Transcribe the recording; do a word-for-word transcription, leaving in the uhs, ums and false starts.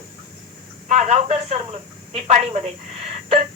Mahagaonkar sir म्हणून निपाणीमध्ये. तर.